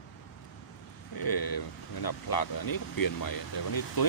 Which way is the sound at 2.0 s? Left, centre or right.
Left.